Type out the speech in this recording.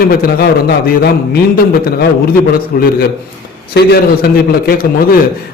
பார்த்தீங்கன்னாக்கா அவர் வந்து அதே தான் மீண்டும் பார்த்தீங்கன்னாக்கா உறுதிப்பட சொல்லியிருக்காரு. செய்தியாளர்கள் சந்திப்பில் கேட்கும் போது